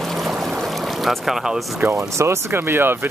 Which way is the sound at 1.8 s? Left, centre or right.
Right.